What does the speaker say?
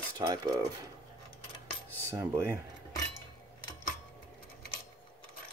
Type of assembly.